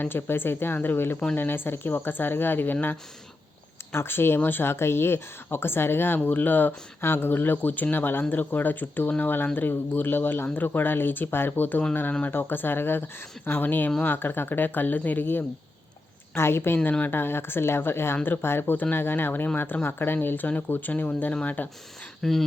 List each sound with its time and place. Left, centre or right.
0.0 s speech: left
3.9 s speech: left
6.1 s speech: left
20.9 s speech: left
22.2 s speech: centre